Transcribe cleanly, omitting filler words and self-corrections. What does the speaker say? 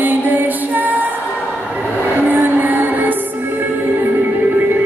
Deixar me olhar assim.